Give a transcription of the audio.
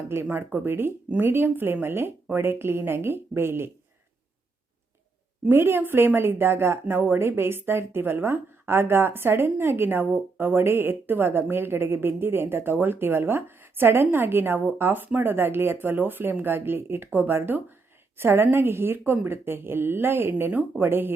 ಆಗಲಿ ಮಾಡ್ಕೋಬೇಡಿ. ಮೀಡಿಯಮ್ ಫ್ಲೇಮಲ್ಲೇ ವಡೆ ಕ್ಲೀನಾಗಿ ಬೇಯಲಿ. ಮೀಡಿಯಮ್ ಫ್ಲೇಮಲ್ಲಿದ್ದಾಗ ನಾವು ವಡೆ ಬೇಯಿಸ್ತಾ ಇರ್ತೀವಲ್ವ, ಆಗ ಸಡನ್ನಾಗಿ ನಾವು ವಡೆ ಎತ್ತುವಾಗ ಮೇಲ್ಗಡೆಗೆ ಬೆಂದಿದೆ ಅಂತ ತಗೊಳ್ತೀವಲ್ವ, ಸಡನ್ನಾಗಿ ನಾವು ಆಫ್ ಮಾಡೋದಾಗಲಿ ಅಥವಾ ಲೋ ಫ್ಲೇಮ್ಗಾಗಲಿ ಇಟ್ಕೋಬಾರ್ದು. ಸಡನ್ನಾಗಿ ಹೀರ್ಕೊಂಡ್ಬಿಡುತ್ತೆ ಎಲ್ಲ ಎಣ್ಣೆನೂ ವಡೆ.